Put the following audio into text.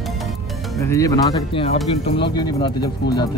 वैसे ये बना सकते हैं आप, क्यों तुम लोग क्यों नहीं बनाते जब स्कूल जाते?